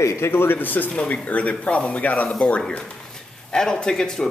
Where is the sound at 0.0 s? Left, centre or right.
Left.